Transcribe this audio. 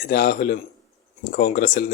രാഹുലും കോൺഗ്രസിൽ.